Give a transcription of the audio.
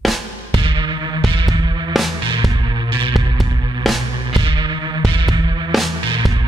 (no speech)